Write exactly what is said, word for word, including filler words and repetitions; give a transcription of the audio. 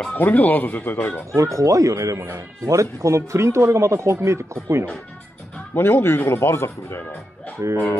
これ見たことあるぞ、絶対誰か。これ怖いよね、でもね。割れ、このプリント割れがまた怖く見えてかっこいいな。まあ日本でいうとこのバルザックみたいな。へえ。